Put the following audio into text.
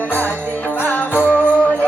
बाहुली.